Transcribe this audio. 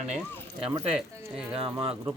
ఎమ్మటే ఇక మా గ్రూప్.